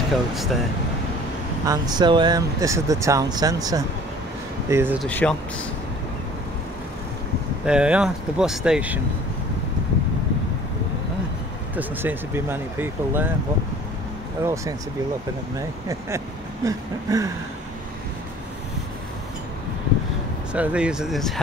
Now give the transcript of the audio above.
Coats there. And so this is the town centre. These are the shops. There we are, the bus station. Doesn't seem to be many people there, but they all seem to be looking at me. So these are this.